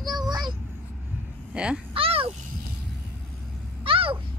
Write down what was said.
Yeah.